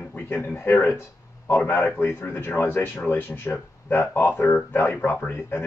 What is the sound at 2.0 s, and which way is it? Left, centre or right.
Speech, left.